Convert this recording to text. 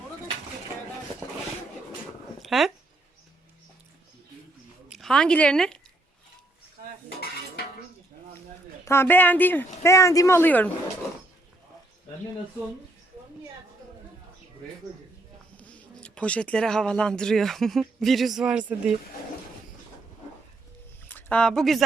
He? Hangilerini? Tamam, beğendiğimi alıyorum. Anne nasıl olmuş? Poşetleri havalandırıyor. Virüs varsa diye. Aa, bu güzel.